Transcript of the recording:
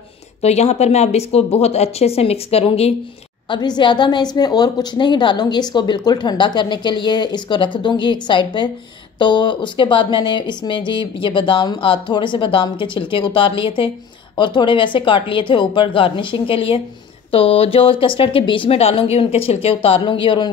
तो यहाँ पर मैं अब इसको बहुत अच्छे से मिक्स करूँगी। अभी ज़्यादा मैं इसमें और कुछ नहीं डालूँगी, इसको बिल्कुल ठंडा करने के लिए इसको रख दूँगी एक साइड पर। तो उसके बाद मैंने इसमें जी ये बादाम, थोड़े से बादाम के छिलके उतार लिए थे और थोड़े वैसे काट लिए थे ऊपर गार्निशिंग के लिए। तो जो कस्टर्ड के बीच में डालूँगी उनके छिलके उतार लूँगी और उन।